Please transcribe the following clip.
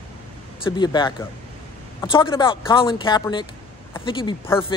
to be a backup. I'm talking about Colin Kaepernick. I think he'd be perfect.